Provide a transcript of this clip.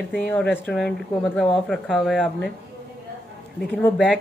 हैं और रेस्टोरेंट को मतलब ऑफ रखा हुआ है आपने, लेकिन वो बैक।